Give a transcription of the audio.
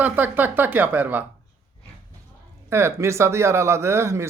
Tak tak tak yap Erva. Evet, Mirsad'ı yaraladı.